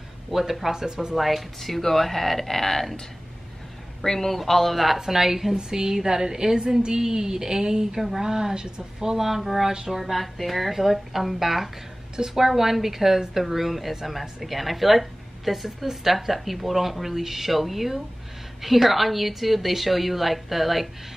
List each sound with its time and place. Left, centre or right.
0.3 s a woman's voice: centre
1.1 s speech: centre
4.0 s speech: centre
5.0 s a woman's voice: centre
9.3 s a woman's voice: centre
9.7 s a woman's voice: centre
9.9 s a woman's voice: centre